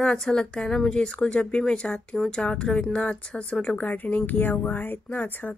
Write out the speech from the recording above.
इतना अच्छा लगता है ना मुझे स्कूल जब भी मैं जाती हूँ, चारों तरफ इतना अच्छा से मतलब गार्डनिंग किया हुआ है, इतना अच्छा।